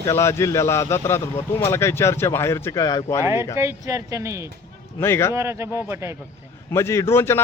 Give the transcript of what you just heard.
त्याला जिल्ह्याला जात राहतात बा. तुम्हाला काही चर्चा बाहेरचे काय ऐकू आलेली का? बाहेर काहीच चर्चा नाही याची. नाही का? शिवाराचा बोबट आहे फक्त. म्हणजे ड्रोनच्या.